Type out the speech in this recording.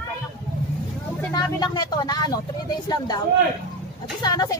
Kung sinabi lang nito na ano, 3 days lang daw, at sana sa